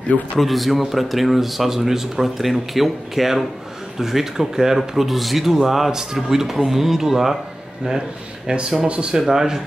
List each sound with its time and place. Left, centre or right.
0.4 s speech: centre
8.5 s speech: centre
9.3 s speech: centre